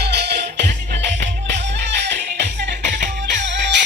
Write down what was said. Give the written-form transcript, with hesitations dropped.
జాజి మల్లె పువ్వులో.